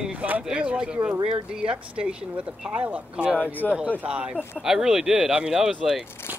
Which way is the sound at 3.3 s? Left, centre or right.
Left.